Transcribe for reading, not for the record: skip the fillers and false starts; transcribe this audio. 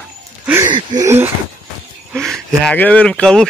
ह्यागे मेरे काबू।